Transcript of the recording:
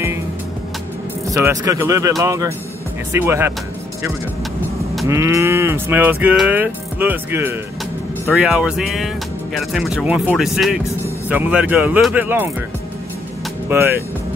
So let's cook a little bit longer and see what happens. Here we go. Smells good, looks good. 3 hours in, got a temperature 146. So I'm gonna let it go a little bit longer. But